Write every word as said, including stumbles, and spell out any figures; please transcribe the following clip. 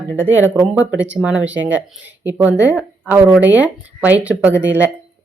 அப்படின்றது எனக்கு ரொம்ப பிடிச்சமான விஷயங்க. இப்போ வந்து அவருடைய வயிற்று பகுதியில்.